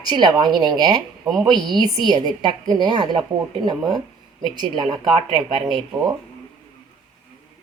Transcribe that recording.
அச்சில் வாங்கினேங்க. ரொம்ப ஈஸி அது. டக்குன்னு அதில் போட்டு நம்ம வச்சிடலாம். நான் காட்டுறேன் பாருங்கள் இப்போது.